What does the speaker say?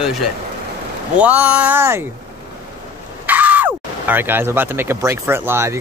Shit. Why? All right, guys, we're about to make a break for it live. You